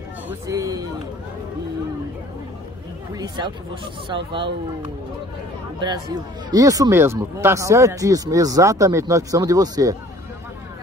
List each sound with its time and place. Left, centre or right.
0.5 s speech: centre
3.2 s speech: centre
6.5 s speech: centre